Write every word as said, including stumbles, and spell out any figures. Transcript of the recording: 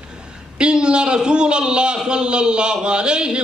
إن رسول الله صلى الله عليه.